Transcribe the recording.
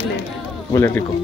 Huele rico.